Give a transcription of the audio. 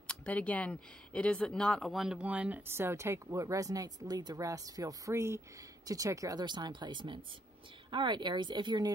But again, it is not a one-to-one, so take what resonates, leave the rest. Feel free to check your other sign placements. All right, Aries, if you're new